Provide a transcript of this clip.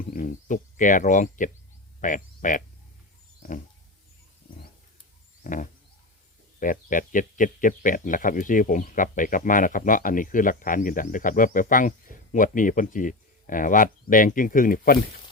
ตุ๊กแกร้อง 788 887 778นะครับอยู่ที่ผมกลับไปกลับมานะครับเนาะอันนี้คือหลักฐานยืนยันนะครับว่าไปฟังงวดนี้เพิ่นสี ว่าแดงจึงครึ่งนี่ฟัน